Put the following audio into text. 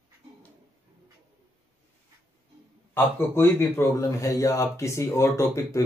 आपको कोई भी प्रॉब्लम है या आप किसी और टॉपिक पे।